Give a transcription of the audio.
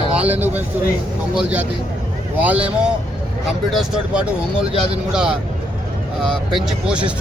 వాళ్ళు ఎందుకు పెంచుతారు ఒంగోలు జాతి? వాళ్ళేమో కంప్యూటర్స్ తోటి పాటు ఒంగోలు జాతిని కూడా పెంచి పోషిస్తున్నారు.